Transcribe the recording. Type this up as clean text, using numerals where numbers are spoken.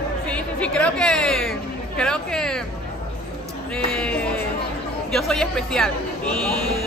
Sí, creo que yo soy especial y